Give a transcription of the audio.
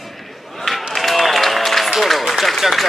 Здорово. Чак-чак-чак.